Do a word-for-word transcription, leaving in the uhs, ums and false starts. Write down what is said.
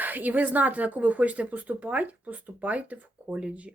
І ви знаєте, на кого ви хочете поступати, поступайте в коледжі.